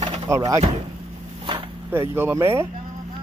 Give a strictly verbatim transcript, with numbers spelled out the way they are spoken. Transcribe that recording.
All right, I get it. There you go, my man.